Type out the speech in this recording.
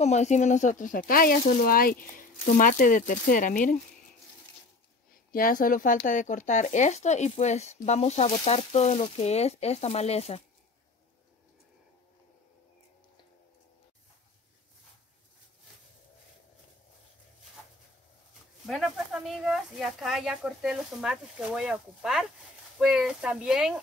Como decimos nosotros acá, ya solo hay tomate de tercera, miren. Ya solo falta de cortar esto y pues vamos a botar todo lo que es esta maleza. Bueno pues amigos, y acá ya corté los tomates que voy a ocupar. Pues también